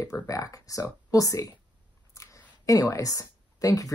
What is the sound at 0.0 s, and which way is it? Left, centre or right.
Speech, left.